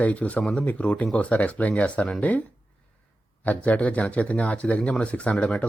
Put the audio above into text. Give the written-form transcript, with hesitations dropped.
అవి చూసే ముందు మీకు రూటింగ్ ఒకసారి ఎక్స్ప్లెయిన్ చేస్తానండి. ఎగ్జాక్ట్గా జనచైతన్య ఆర్చి దగ్గర నుంచి మనం 600 మీటర్స్.